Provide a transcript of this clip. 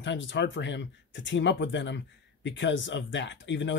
Sometimes it's hard for him to team up with Venom because of that, even though